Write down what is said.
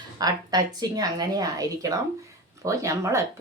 ആ ടച്ചിങ് അങ്ങനെ ആയിരിക്കണം. അപ്പോൾ നമ്മൾ.